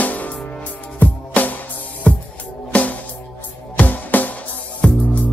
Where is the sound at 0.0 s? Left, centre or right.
Left.